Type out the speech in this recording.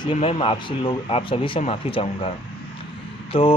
इसलिए मैं आप सभी से माफ़ी चाहूँगा। तो।